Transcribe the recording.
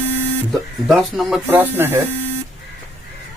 10 number प्रश्न है।